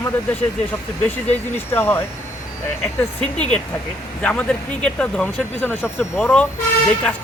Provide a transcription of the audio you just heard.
আমাদের দেশে যে সবচেয়ে বেশি যেই জিনিসটা হয়, একটা সিন্ডিকেট থাকে, যে আমাদের ক্রিকেটটা ধ্বংসের পিছনে সবচেয়ে বড় যে কাজটা।